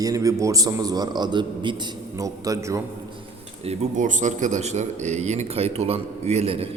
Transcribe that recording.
Yeni bir borsamız var. Adı bit.com. Bu borsa arkadaşlar, yeni kayıt olan üyelere.